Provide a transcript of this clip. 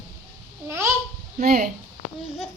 नाही. नाही.